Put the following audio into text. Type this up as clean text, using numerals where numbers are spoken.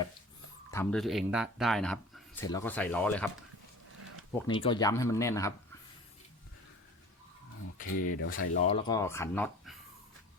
ทำด้วยตัวเองได้นะครับ เสร็จแล้วก็ใส่ล้อเลยครับ พวกนี้ก็ย้ำให้มันแน่นนะครับ โอเค เดี๋ยวใส่ล้อแล้วก็ขันน็อต